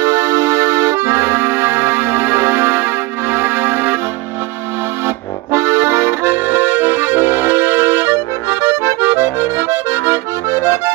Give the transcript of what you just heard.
(no speech)